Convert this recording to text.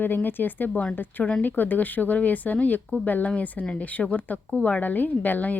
విధంగా చేస్తే బాగుంటుంది. చూడండి, కొద్దిగా షుగర్ వేసాను, ఎక్కువ బెల్లం వేసానండి. షుగర్ తక్కువ వాడాలి, బెల్లం.